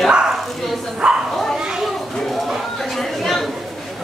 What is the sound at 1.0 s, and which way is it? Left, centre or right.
Bow-wow, centre.